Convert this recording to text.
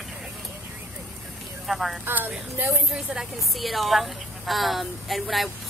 No injuries that I can see at all. And when I